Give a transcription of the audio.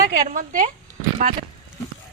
এর মধ্যে।